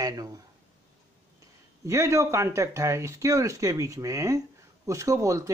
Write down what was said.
NO। ये जो कांटेक्ट है इसके और इसके बीच में, उसको बोलते